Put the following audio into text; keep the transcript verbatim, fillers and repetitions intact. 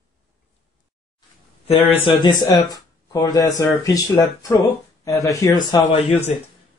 There is uh, this app called as uh, PixLab Pro, and uh, here's how I use it.